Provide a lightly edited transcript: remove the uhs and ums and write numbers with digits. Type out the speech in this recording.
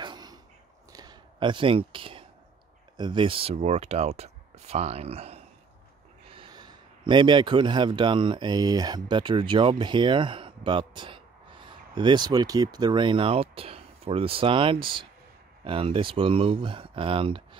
I think this worked out fine. Maybe I could have done a better job here, but this will keep the rain out for the sides, and this will move, and